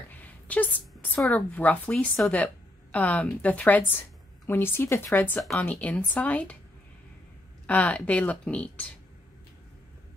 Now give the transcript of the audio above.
Just sort of roughly so that the threads, when you see the threads on the inside, they look neat.